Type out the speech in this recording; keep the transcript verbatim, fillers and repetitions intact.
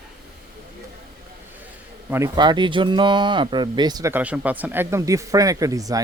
মানে পার্টির জন্য আপনার বেস্ট একটা কালেকশন পাচ্ছেন, একদম ডিফারেন্ট একটা ডিজাইন।